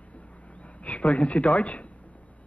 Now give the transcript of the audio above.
Sprechen Sie Deutsch?